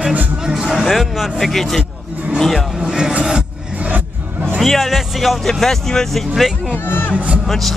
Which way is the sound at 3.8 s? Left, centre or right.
Right.